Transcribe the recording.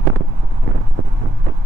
(no speech)